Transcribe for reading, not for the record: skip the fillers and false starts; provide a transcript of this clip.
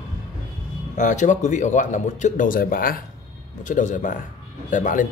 Trước mắt quý vị và các bạn là một chiếc đầu giải mã, một chiếc đầu giải mã lên.